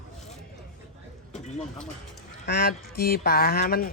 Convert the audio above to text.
หาจีป่าหามัน